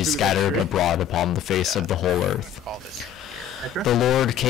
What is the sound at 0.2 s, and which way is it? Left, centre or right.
Speech, left.